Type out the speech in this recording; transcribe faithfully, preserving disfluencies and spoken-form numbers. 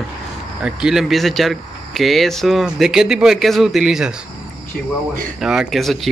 Aquí le empieza a echar queso. ¿De qué tipo de queso utilizas? Chihuahua. Ah, queso chihuahua.